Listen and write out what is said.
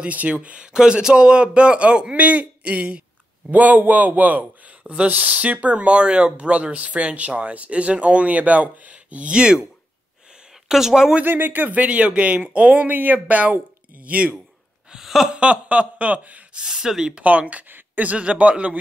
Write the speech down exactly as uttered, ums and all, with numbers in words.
These two, because it's all about oh, me. Whoa, whoa, whoa. The Super Mario Brothers franchise isn't only about you. Because why would they make a video game only about you? Ha ha ha ha! Silly punk. Is it about Luigi?